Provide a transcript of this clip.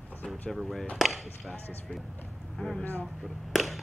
So whichever way is fastest for you. I don't know.